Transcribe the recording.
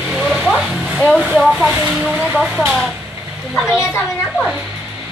Eu apaguei um negócio pra... A minha tá vendo agora.